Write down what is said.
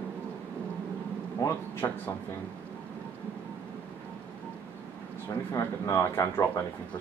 I wanted to check something. Is there anything I can... No, I can't drop anything for